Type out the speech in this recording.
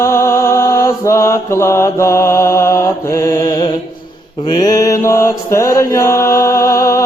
Закладати, вінок з терня.